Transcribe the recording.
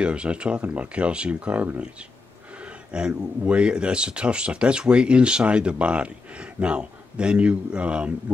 Was I talking about calcium carbonates. And way, that's the tough stuff. That's way inside the body. Now, then you